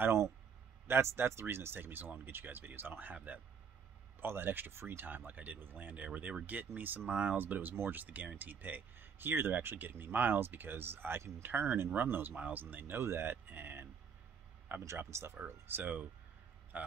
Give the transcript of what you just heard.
That's the reason it's taking me so long to get you guys videos. I don't have all that extra free time like I did with Landair, where they were getting me some miles, but it was more just the guaranteed pay. Here, they're actually getting me miles because I can turn and run those miles, and they know that, and I've been dropping stuff early. So